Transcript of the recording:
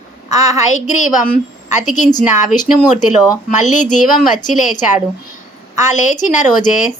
ఆ హయగ్రీవం అతికించిన విష్ణుమూర్తిలో మళ్ళీ జీవం వచ్చి లేచాడు. ఆ లేచిన రోజే.